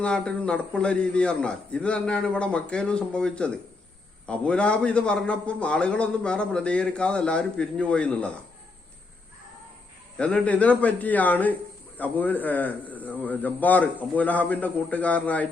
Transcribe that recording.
നാട്ടിലും നടപ്പുള്ള രീതി പറഞ്ഞാൽ ഇത് തന്നെയാണ് ഇവിടെ മക്കയിലും സംഭവിച്ചത്. അബൂലഹബ് ഇത് പറഞ്ഞപ്പം ആളുകളൊന്നും വേറെ പ്രതികരിക്കാതെ എല്ലാവരും പിരിഞ്ഞുപോയി എന്നുള്ളതാണ്. എന്നിട്ട് ഇതിനെപ്പറ്റിയാണ് ജബ്ബാർ അബൂലഹബിന്റെ കൂട്ടുകാരനായിട്ട്.